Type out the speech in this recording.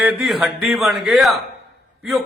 دی ہڈی بن گئے آ وی اوہ۔